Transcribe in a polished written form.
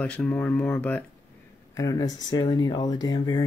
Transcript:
Collection more and more, but I don't necessarily need all the damn variants.